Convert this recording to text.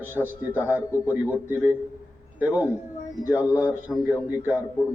শাস্তি তাহার উপরই বর্তিবে এবং যে আল্লাহর সঙ্গে অঙ্গীকার পূর্ণ।